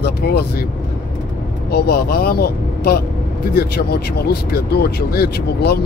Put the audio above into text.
Da prolazim ova vamo, pa vidjet ćemo hoćemo li uspjet doći ili nećemo. Uglavnom,